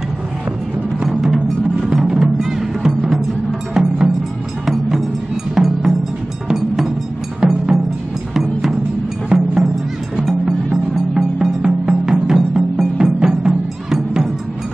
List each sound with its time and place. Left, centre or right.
2.0 s music: centre
3.7 s music: centre
4.6 s music: centre
7.3 s music: centre
9.3 s music: centre
10.2 s music: centre